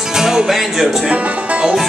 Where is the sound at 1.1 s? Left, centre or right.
Right.